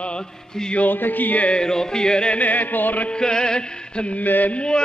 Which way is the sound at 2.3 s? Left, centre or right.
Left.